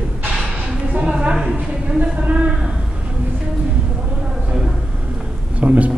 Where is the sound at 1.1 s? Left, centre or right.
Centre.